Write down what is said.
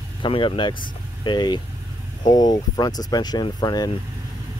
Coming up next, a whole front suspension, front end.